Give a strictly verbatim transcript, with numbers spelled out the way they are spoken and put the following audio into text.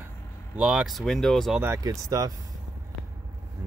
Locks, windows, all that good stuff.